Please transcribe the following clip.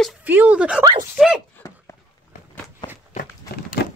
Just feel the— Oh shit!